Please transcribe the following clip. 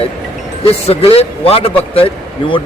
ते सगळे वाट बघतायत निवडणूक.